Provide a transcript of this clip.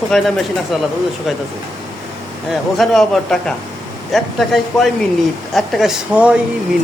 শুকায় না, মেশিন আছে আলাদা, ওদের শুকাইতেছে। হ্যাঁ, ওখানেও আবার টাকা, এক টাকায় কয় মিনিট? এক টাকায় 6 মিনিট।